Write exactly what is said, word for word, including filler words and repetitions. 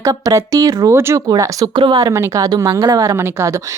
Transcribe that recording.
ప్రతిరోజు కూడా శుక్రవారం అని కాదు, మంగళవారం అని కాదు.